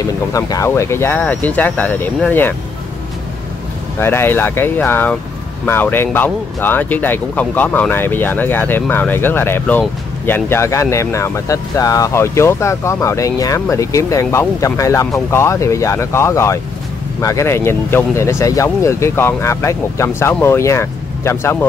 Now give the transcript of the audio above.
Mình cùng tham khảo về cái giá chính xác tại thời điểm đó nha. Rồi đây là cái màu đen bóng đó, trước đây cũng không có màu này, bây giờ nó ra thêm màu này rất là đẹp luôn, dành cho các anh em nào mà thích. Hồi trước á, có màu đen nhám mà đi kiếm đen bóng 125 không có thì bây giờ nó có rồi. Mà cái này nhìn chung thì nó sẽ giống như cái con Apex 160 nha, 160.